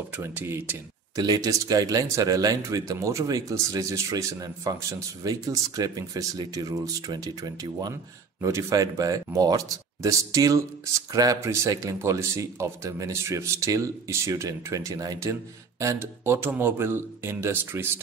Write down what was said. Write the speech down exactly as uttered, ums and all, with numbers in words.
of twenty eighteen. The latest guidelines are aligned with the Motor Vehicles Registration and Functions Vehicle Scrapping Facility Rules twenty twenty-one, notified by MoRTH, the Steel Scrap Recycling Policy of the Ministry of Steel issued in twenty nineteen, and Automobile Industry